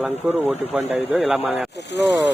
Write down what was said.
అలంకూరు 1.5. ఇలా మన లో.